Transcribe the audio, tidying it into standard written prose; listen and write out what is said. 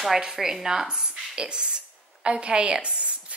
Dried fruit and nuts. It's okay, it's